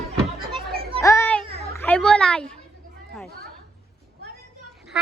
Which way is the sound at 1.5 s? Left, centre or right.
Centre.